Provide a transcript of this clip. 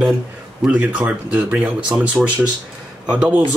Really good card to bring out with Summon Sorceress. Double.